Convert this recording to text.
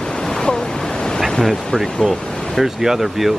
Cool. It's pretty cool. Here's the other view.